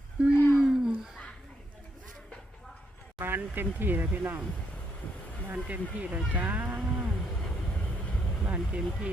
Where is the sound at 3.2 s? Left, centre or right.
Right.